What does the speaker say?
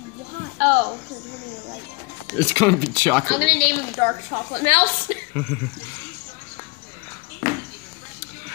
Why? Oh, because it's gonna be light. It's gonna be chocolate. I'm gonna name him Dark Chocolate Mouse.